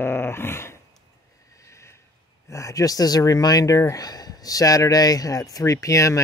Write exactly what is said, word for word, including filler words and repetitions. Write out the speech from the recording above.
Uh, just as a reminder, Saturday at three P M.